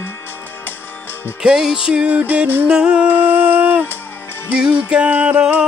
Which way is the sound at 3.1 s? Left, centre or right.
Right.